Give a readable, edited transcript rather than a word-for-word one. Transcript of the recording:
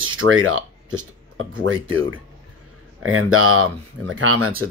Straight up, just a great dude. And in the comments of